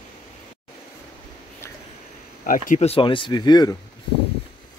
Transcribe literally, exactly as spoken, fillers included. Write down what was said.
Aqui, pessoal, nesse viveiro,